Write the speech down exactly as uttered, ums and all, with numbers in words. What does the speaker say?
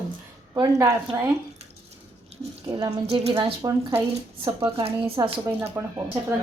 पण डाळ फ्राय केला म्हणजे विराज पण खाईल सपक आणि सासूबाईंना पण हो. अशा.